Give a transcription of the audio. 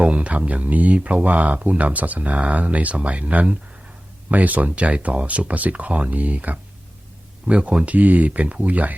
องค์ทำอย่างนี้เพราะว่าผู้นำศาสนาในสมัยนั้น ไม่สนใจต่อสุภาษิตข้อนี้ครับ เมื่อคนที่เป็นผู้ใหญ่